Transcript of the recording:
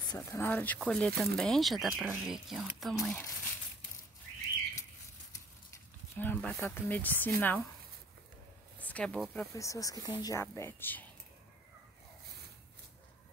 Só tá na hora de colher também, já dá pra ver aqui, ó, o tamanho. É uma batata medicinal. Diz que é boa pra pessoas que têm diabetes.